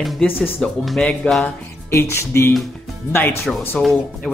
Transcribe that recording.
And this is the Omega HD Nitro. So it